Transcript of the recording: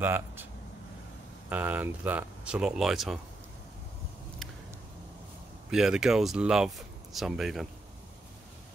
That and that. It's a lot lighter. But yeah, the girls love sunbathing.